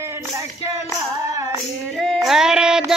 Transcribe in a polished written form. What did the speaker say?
लखलारी। अरे।